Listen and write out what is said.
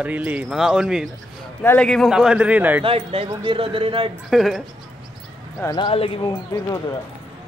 Really, mga on me. Nalagay mong kuhan Renard. Nard, na bumbiro diri Nard. Ah, naalagi mong biro dira.